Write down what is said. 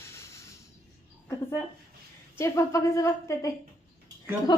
कसं? चे पप्पा कसं बघते ते?